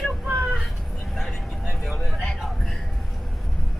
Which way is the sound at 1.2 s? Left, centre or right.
Centre.